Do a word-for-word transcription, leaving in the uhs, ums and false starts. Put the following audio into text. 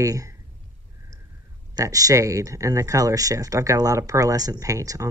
That shade and the color shift. I've got a lot of pearlescent paint on.